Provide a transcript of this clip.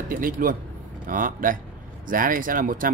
Tiện ích luôn. Đó, đây. Giá đây sẽ là 100.